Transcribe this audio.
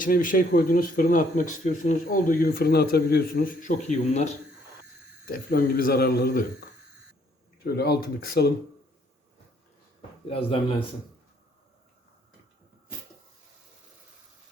İçine bir şey koydunuz, fırına atmak istiyorsunuz. Olduğu gibi fırına atabiliyorsunuz. Çok iyi unlar. Teflon gibi zararları da yok. Şöyle altını kısalım. Biraz demlensin.